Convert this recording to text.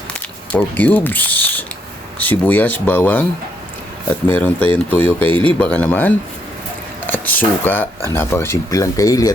Pork cubes, sibuyas, bawang, at meron tayong toyo, Kaili, baka naman. At suka, napakasimple lang, Kaili.